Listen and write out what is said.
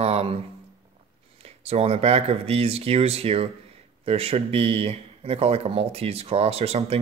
So on the back of these gears here, there should be, and they call it like a Maltese cross or something.